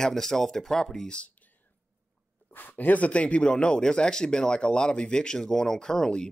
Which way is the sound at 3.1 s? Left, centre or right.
Left.